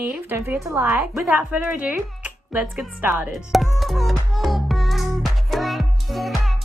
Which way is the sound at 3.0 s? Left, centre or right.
Right.